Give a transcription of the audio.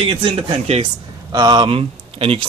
It's in the pen case. And you can